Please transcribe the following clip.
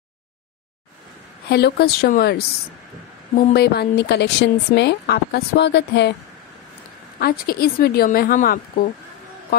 Hello customers, Mumbai Bandhani collections में आपका स्वागत है। आज के इस वीडियो में हम आपको।